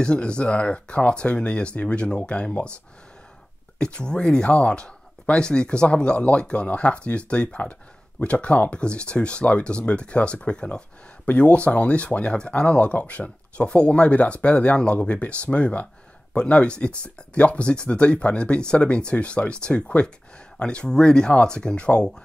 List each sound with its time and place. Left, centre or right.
0.0 s speech: left
3.7 s speech: centre